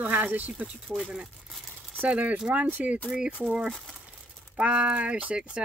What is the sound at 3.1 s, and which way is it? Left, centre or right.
Speech, centre.